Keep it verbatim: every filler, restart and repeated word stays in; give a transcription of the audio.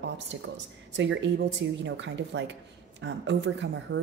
Obstacles. So you're able to, you know, kind of like um, overcome a hurdle.